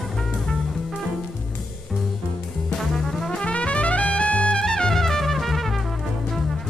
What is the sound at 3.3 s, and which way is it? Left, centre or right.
Trumpet, left.